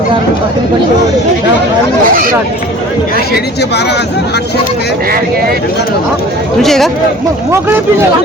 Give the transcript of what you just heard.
शेळीचे 12,800 रुपये. तुमचे आहे का?